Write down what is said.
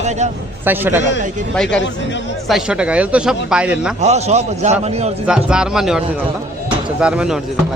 400 টাকা পাইকারি, 400 টাকা। এগুলো তো সব বাইরের না? হ্যাঁ, সব Germany original. Germany original না? আচ্ছা, জার্মানি অরিজিনাল।